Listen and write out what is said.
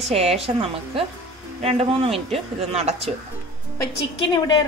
ശേഷം നമുക്ക് 2-3 മിനിറ്റ് ഇതൊന്ന് അടച്ചു വെക്കാം. അപ്പോൾ ചിക്കൻ ഇവിടെ